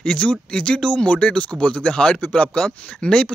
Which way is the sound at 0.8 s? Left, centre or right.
Left.